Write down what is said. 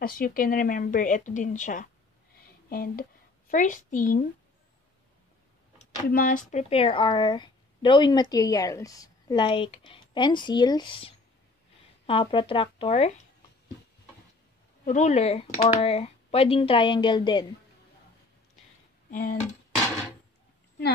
As you can remember, ito din siya. And first thing, we must prepare our drawing materials like pencils, protractor, ruler, or pwedeng triangle din. And